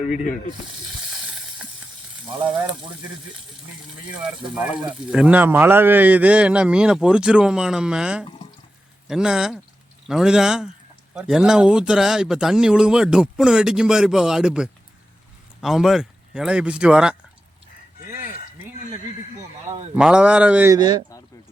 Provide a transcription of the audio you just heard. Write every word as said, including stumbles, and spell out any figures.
Video. மழை வேற புடிச்சிருச்சு இன்னைக்கு. மீன் வரது. என்ன மழை பெய்யுது? என்ன மீனை பொரிச்சிருவோமா நம்ம? என்ன நவனிதா, என்ன ஊத்துற? இப்போ தண்ணி விழுகும்போது டொப்புன்னு வெடிக்கும் பாரு. இப்போ அடுப்பு அவன் பாரு, இலையை பிடிச்சிட்டு வரேன். மீன் இல்ல, வீட்டுக்கு போ, மழை. மழை வேற பெய்யுது.